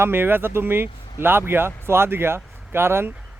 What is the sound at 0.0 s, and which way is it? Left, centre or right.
Speech, right.